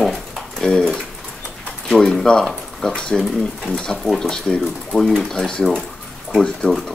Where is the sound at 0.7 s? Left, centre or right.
Centre.